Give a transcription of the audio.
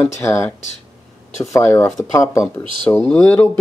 Contact to fire off the pop bumpers. So a little